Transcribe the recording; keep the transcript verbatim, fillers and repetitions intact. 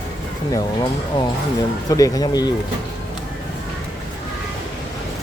ข้าวเหนียวมะอ๋อข้าวเหนียวทุเรียนเขายังมีอยู่